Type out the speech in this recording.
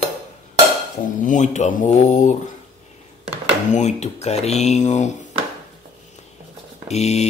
Com muito amor, muito carinho e.